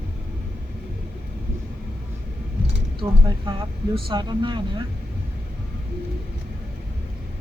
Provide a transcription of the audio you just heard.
ตรงไปครับ เลี้ยวซ้ายด้านหน้านะ